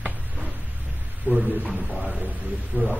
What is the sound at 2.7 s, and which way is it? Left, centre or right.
Speech, right.